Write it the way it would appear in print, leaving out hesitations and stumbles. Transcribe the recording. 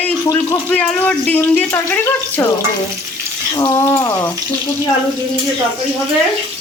এই ফুলকপি আলু আর ডিম দিয়ে তরকারি করছো? ও, ফুলকপি আলু ডিম দিয়ে তরকারি হবে।